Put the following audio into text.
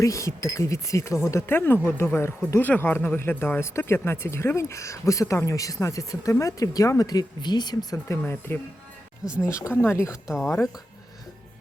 Перехід такий від світлого до темного до верху дуже гарно виглядає. 115 гривень, висота в нього 16 см, в діаметрі 8 см. Знижка на ліхтарик.